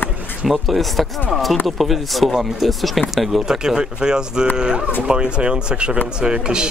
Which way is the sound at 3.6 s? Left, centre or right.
Centre.